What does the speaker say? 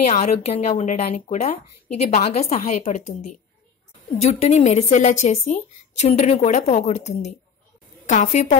ఆరోగ్యంగా ఉండడానికి కూడా ఇది బాగా సహాయపడుతుంది. జుట్టుని మెరిసేలా చేసి చుండ్రును కూడా పోగొడుతుంది. కాఫీ.